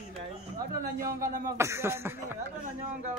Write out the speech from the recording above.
Watu wananyonga na mafuta ya nini? Watu wananyonga.